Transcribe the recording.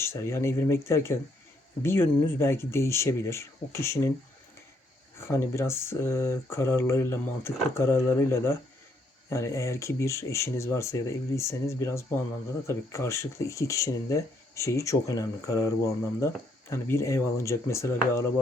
Yani evirmek derken bir yönünüz belki değişebilir. O kişinin hani biraz kararlarıyla, mantıklı kararlarıyla da, yani eğer ki bir eşiniz varsa ya da evliyseniz biraz bu anlamda da tabii karşılıklı iki kişinin de şeyi çok önemli, kararı bu anlamda. Hani bir ev alınacak mesela, bir araba.